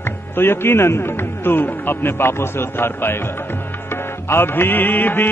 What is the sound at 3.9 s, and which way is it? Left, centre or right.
Music, left.